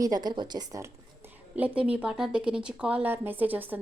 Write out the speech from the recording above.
మీ దగ్గరకు వచ్చేస్తారు. లేకపోతే మీ పార్ట్నర్ దగ్గర నుంచి call or message వస్తుంది.